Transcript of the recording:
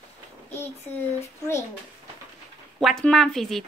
It's spring. What month is it?